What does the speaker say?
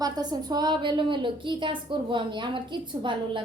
পারতেছেন সব এলোমেলো, কি কাজ করব আমি, আমার কিচ্ছু ভালো লাগে।